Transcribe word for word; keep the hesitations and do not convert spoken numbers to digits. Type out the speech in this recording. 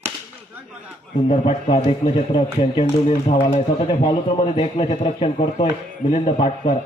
सुंदर फटका, देखणं क्षेत्ररक्षण, चेंडू निर्धाव आलाय. स्वतःच्या फॉलोथ्रूमध्ये देखणं क्षेत्ररक्षण करतोय मिलिंद पाटकर.